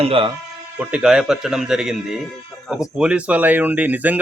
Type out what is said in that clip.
కొట్టి గాయపరచడం జరిగింది. ఒక పోలీస్ వాళ్ళు అయి ఉండి నిజంగా.